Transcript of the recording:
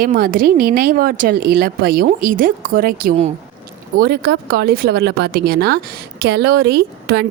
அதே மாதிரி நினைவாற்றல் இழப்பையும் இது குறைக்கும். ஒரு கப் காலிஃப்ளவரில் பார்த்தீங்கன்னா கலோரி.